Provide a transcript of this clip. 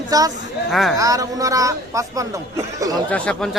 50। হ্যাঁ। আর ওনারা 55। 50 আর 50।